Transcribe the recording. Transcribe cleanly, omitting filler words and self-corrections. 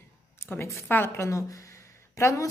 Como é que se fala? Pra não